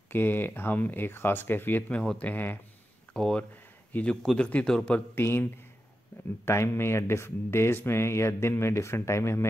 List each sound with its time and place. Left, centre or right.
0.1 s speech: left
3.1 s a man's voice: centre
5.1 s speech: left